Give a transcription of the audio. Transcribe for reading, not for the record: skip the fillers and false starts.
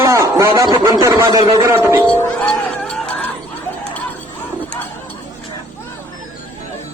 దాదాపు గుంటూరు బార్డర్ దగ్గర ఉంటుంది.